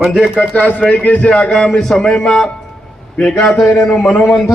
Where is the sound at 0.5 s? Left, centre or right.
Left.